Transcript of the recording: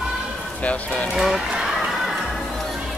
Sehr schön.